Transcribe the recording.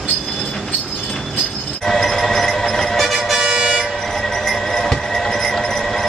(no speech)